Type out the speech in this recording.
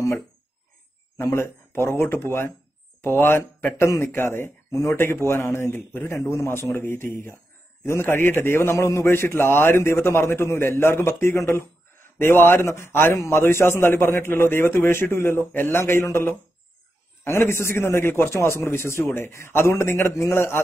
നമ്മൾ പുറകോട്ട് പോവാൻ പെട്ടെന്ന് നിൽക്കാതെ മുന്നോട്ടേക്ക് പോകാനാണെങ്കിൽ ഒരു 2-3 മാസം കൂടെ വെയിറ്റ് ചെയ്യുക. ഇതൊന്ന് കഴിയട്ടെ. ദൈവം നമ്മളൊന്നും ഉപേക്ഷിച്ചിട്ടില്ല. ആരും ദൈവത്തെ മറന്നിട്ടൊന്നുമില്ല. എല്ലാവർക്കും ഭക്തിയൊക്കെ ഉണ്ടല്ലോ. ദൈവം ആരും മതവിശ്വാസം തള്ളി പറഞ്ഞിട്ടില്ലല്ലോ. ദൈവത്തെ ഉപേക്ഷിച്ചിട്ടില്ലല്ലോ. എല്ലാം കയ്യിലുണ്ടല്ലോ. അങ്ങനെ വിശ്വസിക്കുന്നുണ്ടെങ്കിൽ കുറച്ച് മാസം കൂടെ വിശ്വസിച്ചുകൂടെ? അതുകൊണ്ട് നിങ്ങൾ